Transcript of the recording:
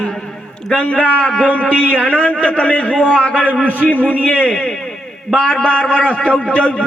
ગંગા, ગોમતી, અનંત તમે જુઓ આગળ ઋષિ મુનિએ 12 12 વર્ષ, 14 14.